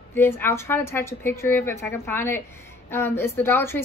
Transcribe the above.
This, I'll try to attach a picture of it if I can find it. It's the Dollar Tree.